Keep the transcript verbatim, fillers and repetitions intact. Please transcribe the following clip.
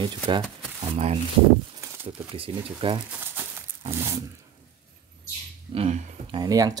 Ini juga aman. Tutup di sini juga aman. Hmm. Nah, ini yang